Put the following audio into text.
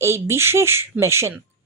এই বিশেষ মেশিন।